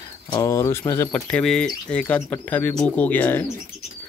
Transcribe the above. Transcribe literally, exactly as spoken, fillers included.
और उसमें से पट्टे भी, एक आध पट्टा भी बुक हो गया है।